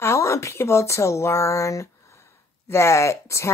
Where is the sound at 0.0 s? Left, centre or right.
Left.